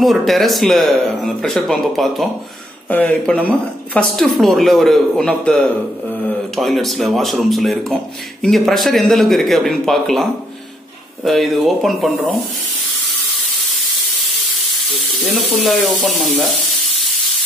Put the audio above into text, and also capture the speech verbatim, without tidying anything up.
ஒரு டெரஸில் அந்த ப்ரெஷர் பம்பை பார்த்தோம். இப்போ நம்ம ஃபர்ஸ்ட் ஃப்ளோரில் ஒரு one of the டாய்லெட்ஸில் வாஷ்ரூம்ஸில் இருக்கோம். இங்கே ப்ரெஷர் எந்த அளவுக்கு இருக்குது அப்படின்னு பார்க்கலாம். இது ஓப்பன் பண்ணுறோம். இன்னும் ஃபுல்லாகவே ஓப்பன் பண்ணல.